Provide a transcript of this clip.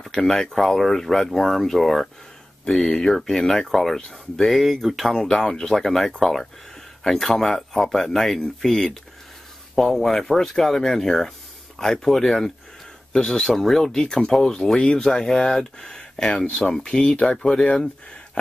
African nightcrawlers, redworms, or the European nightcrawlers, they go tunnel down just like a nightcrawler and come up at night and feed. Well, when I first got them in here, I put in, this is some real decomposed leaves I had and some peat I put in.